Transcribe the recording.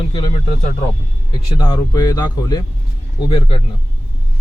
2 किलोमीटरचा ड्रॉप, 110 रुपये दाखवले उबेरकडनं.